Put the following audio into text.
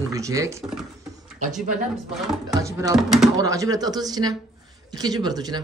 Gücek. Acı biber biz bana. Acı biber aldım. Orada acı biber atıyoruz içine. İki acı biber atıyoruz içine.